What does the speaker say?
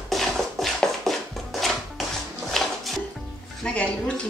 Magari l'ultimo.